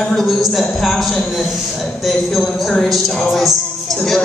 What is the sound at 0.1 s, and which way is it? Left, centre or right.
A man's voice, centre.